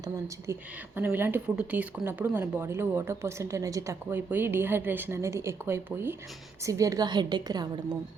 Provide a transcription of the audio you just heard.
మంచిది. మనం ఇలాంటి ఫుడ్ తీసుకున్నప్పుడు మన బాడీలో water percent energy తక్కువైపోయి డీహైడ్రేషన్ అనేది ఎక్కువైపోయి సివియర్గా హెడేక్ రావడము.